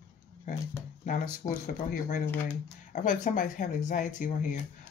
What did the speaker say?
Okay. Nine of Swords flip out here right away. I feel like somebody's having anxiety right here.